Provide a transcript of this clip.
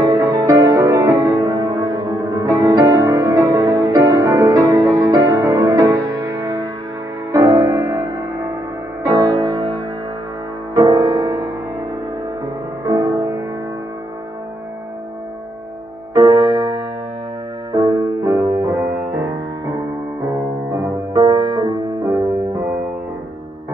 (no speech)